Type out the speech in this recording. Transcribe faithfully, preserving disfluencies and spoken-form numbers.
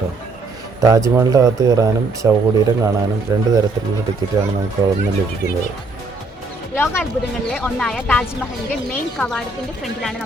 താജ്മഹലിന്റെ അകത്ത് കയറാനും ശവകുടീരം കാണാനും രണ്ട് തരത്തിലുള്ള ടിക്കറ്റാണ് നമുക്ക് അവിടെ നിന്ന് ലഭിക്കുന്നത്. ലോകാത്ഭുതങ്ങളിലെ ഒന്നായ താജ്മഹലിന്റെ മെയിൻ കവാടത്തിന്റെ ഫ്രണ്ടിലാണ്.